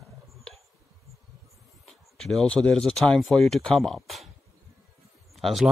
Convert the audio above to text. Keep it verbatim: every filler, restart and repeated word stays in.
Today also there is a time for you to come up. As long